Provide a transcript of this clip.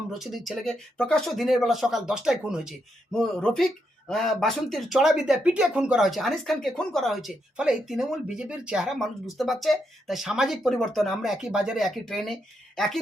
রশিদের ছেলেকে প্রকাশ্য দিনের বেলা সকাল 10টায় খুন হয়েছে। রফিক বাসন্তীর চড়াবিদ্যায় পিটিয়ে খুন করা হয়েছে, আনিস খানকে খুন করা হয়েছে। ফলে এই তৃণমূল বিজেপির চেহারা মানুষ বুঝতে পারছে। তাই সামাজিক পরিবর্তন, আমরা একই বাজারে, একই ট্রেনে, একই